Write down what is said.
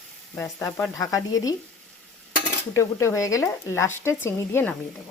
ব্যাস, তারপর ঢাকা দিয়ে দিই। ফুটে ফুটে হয়ে গেলে লাস্টে চিনি দিয়ে নামিয়ে দেবো।